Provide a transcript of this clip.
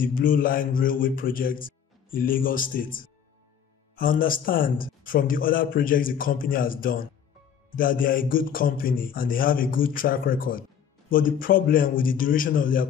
The Blueline Railway project in Lagos State. I understand from the other projects the company has done that they are a good company and they have a good track record. But the problem with the duration of their